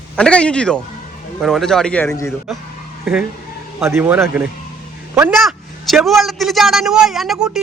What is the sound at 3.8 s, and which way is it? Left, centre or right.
A man's voice, centre.